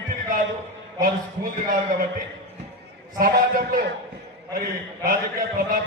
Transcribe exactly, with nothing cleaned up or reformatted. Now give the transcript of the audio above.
ఇంటిది కాదు, వారి స్కూల్ది కాదు. కాబట్టి సమాజంలో మరి రాజకీయ ప్రతాప.